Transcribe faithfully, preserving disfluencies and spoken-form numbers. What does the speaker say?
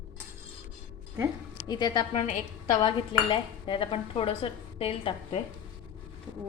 इथे आता आपण एक तवा घेतलेला आहे, त्यात आपण थोडंसं तेल टाकतोय.